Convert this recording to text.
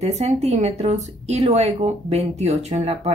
Centímetros y luego 28 en la parte.